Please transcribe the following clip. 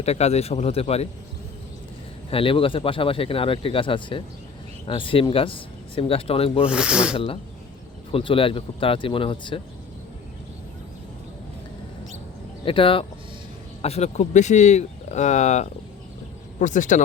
একটা কাজে সফল হতে পারি। হ্যাঁ, লেবু গাছের পাশাপাশি এখানে আরও একটি গাছ আছে, সিম গাছ। সিম গাছটা অনেক বড় হয়ে গেছে মাশাআল্লাহ, ফুল চলে আসবে খুব তাড়াতাড়ি মনে হচ্ছে। এটা আসলে খুব বেশি প্রচেষ্টা না।